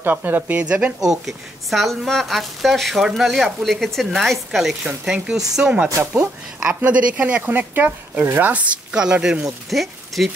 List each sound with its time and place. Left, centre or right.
0.0 s speech: right
1.0 s a woman's voice: centre; by 8.6 s right
8.9 s speech: centre